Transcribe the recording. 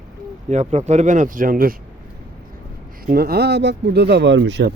Yaprakları ben atacağım, dur. Şuna, aa bak burada da varmış yaprak.